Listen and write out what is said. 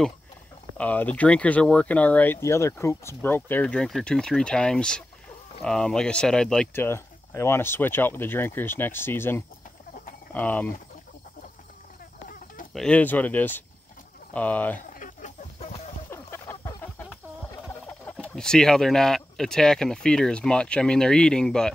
The drinkers are working all right. The other coops broke their drinker 2-3 times. Like I said, I want to switch out with the drinkers next season. But it is what it is. You see how they're not attacking the feeder as much. I mean, they're eating, but